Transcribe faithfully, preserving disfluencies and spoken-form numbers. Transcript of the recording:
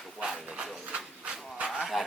ทุกวันเลยช่วงนี้ อ๋อ